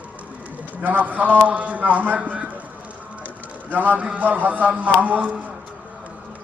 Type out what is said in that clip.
জনাব সালাউদ্দিন আহমেদ, জনাব ইকবাল হাসান মাহমুদ।